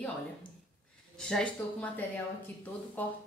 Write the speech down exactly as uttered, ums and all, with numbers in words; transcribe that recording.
E olha, já estou com o material aqui todo cortado.